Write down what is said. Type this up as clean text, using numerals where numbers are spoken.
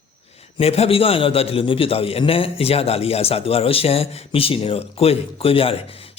နေဖက်ပြီးတော့ရင်တော့ဒီလိုမျိုးဖြစ်သွားပြီ။အနံ့အရသာလေးအစသူကတော့ရှမ်းမိရှိနေတော့ကွဲကွဲပြားတယ်။